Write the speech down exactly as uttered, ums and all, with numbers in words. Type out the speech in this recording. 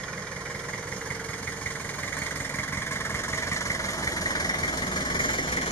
(no speech)